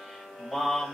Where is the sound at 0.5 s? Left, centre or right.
Centre.